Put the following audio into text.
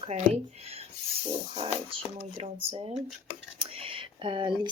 Ok. Słuchajcie, moi drodzy.